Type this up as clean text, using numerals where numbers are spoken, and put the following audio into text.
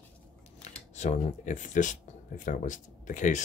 So if that was the case,